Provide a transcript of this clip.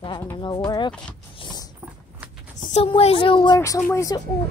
That gonna work. Some ways it'll work, some ways it won't.